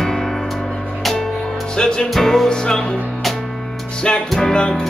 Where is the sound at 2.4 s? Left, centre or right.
Centre.